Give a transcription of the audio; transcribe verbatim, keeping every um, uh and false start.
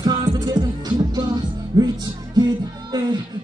Call me the effing boss, rich kid, eh.